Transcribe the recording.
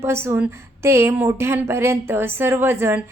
पासून ते मोठ्यांपर्यंत सर्वजण.